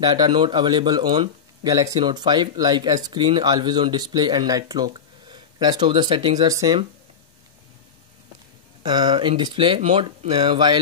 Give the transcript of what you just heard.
that are not available on Galaxy Note 5, like S screen, always on display and night clock. Rest of the settings are same. In display mode, while